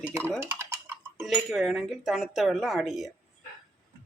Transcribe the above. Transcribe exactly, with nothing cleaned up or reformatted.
ഇരിക്കുന്നത്. ഇതിലേക്ക് വേണമെങ്കിൽ തണുത്ത വെള്ളം ആഡ് ചെയ്യാം.